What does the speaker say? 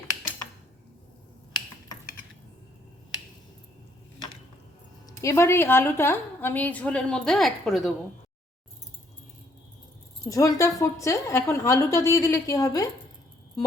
এবার এই আলুটা আমি এই ঝোলের মধ্যে অ্যাড করে দেবো। ঝোলটা ফুটছে, এখন আলুটা দিয়ে দিলে কি হবে,